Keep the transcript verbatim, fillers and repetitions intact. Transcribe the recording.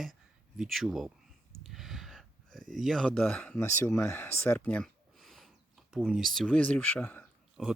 Відчував. Ягода на сьоме серпня повністю визрівша.